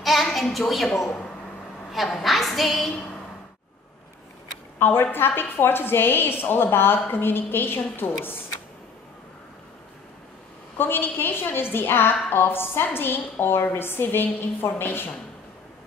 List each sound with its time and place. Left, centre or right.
0.0 s a woman's voice: centre
2.2 s a woman's voice: centre
4.7 s a woman's voice: left
10.8 s a woman's voice: left